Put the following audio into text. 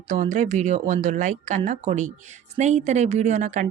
ಅಂದರೆ ವಿಡಿಯೋ ಒಂದು ಲೈಕನ್ನು ಕೊಡಿ ಸ್ನೇಹಿತರೆ. ವಿಡಿಯೋನ.